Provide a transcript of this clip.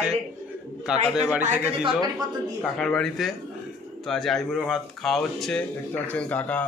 কাকাদের বাড়ি থেকে দিল, কাকার বাড়িতে। তো আজ আইবুড়ো ভাত খাওয়া হচ্ছে, দেখতে পাচ্ছেন কাকা।